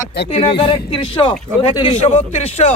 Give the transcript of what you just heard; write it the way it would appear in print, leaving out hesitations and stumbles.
3100, 3100, 3200।